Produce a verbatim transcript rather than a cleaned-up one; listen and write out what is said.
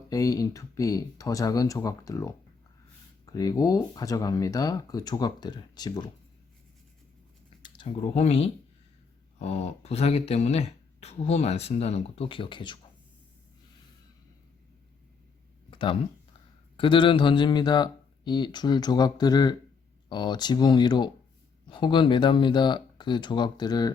A into B, 더 작은 조각들로. 그리고 가져갑니다. 그 조각들을 집으로. 참고로 home이 어, 부사기 때문에 to home 안 쓴다는 것도 기억해주고. 그 다음 그들은 던집니다. 이 줄 조각들을 어, 지붕 위로 혹은 매답니다. 그 조각들을.